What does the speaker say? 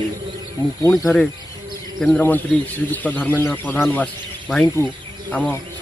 ମୁଁ ପୁଣି ଥରେ କେନ୍ଦ୍ରମନ୍ତ୍ରୀ ଶ୍ରୀଯୁକ୍ତ ଧର୍ମେନ୍ଦ୍ର ପ୍ରଧାନ ଭାଇଙ୍କୁ ଆମ।